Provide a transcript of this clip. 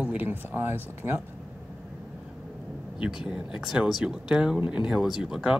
Leading with the eyes, looking up. You can exhale as you look down, inhale as you look up.